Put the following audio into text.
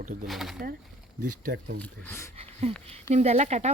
Sir. ದಿಷ್ಟಿ ಆಗ್ತಾ ಉಂಟು. ನಿಮ್ದೆಲ್ಲ ಕಟಾವ್.